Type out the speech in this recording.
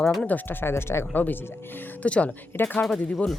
আবার আপনার 10টা, 10:30, 11টাও বেজে যায়। তো চলো, এটা খাওয়ার পর দিদি বললো।